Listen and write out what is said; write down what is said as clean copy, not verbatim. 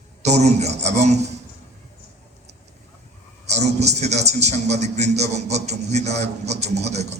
তরুণরা এবং আরো উপস্থিত আছেন সাংবাদিকবৃন্দ এবং ভদ্র মহিলা এবং ভদ্র মহোদয়গণ।